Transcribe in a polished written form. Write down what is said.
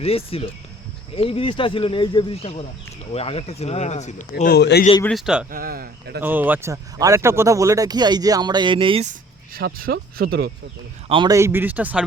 Bridge ছিল। এই ব্রিজটা ছিল না, এই যে ব্রিজটা করা। ওই আগেরটা ছিল না, এটা ছিল। ও, এই যে এই ব্রিজটা। হ্যাঁ, এটা। ও আচ্ছা, আর একটা কথা বলে রাখি, এই যে আমরা NH 717, আমরা এই ব্রিজটা।